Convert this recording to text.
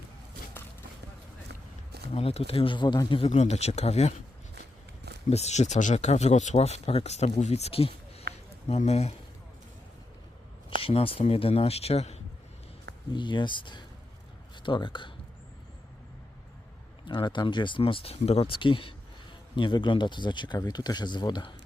Ale tutaj już woda nie wygląda ciekawie. Bystrzyca rzeka, Wrocław, Park Stabłowicki. Mamy 13:11 i jest wtorek. Ale tam, gdzie jest most Brodzki, nie wygląda to za ciekawie. Tu też jest woda.